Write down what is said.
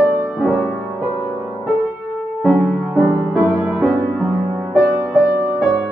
(no speech)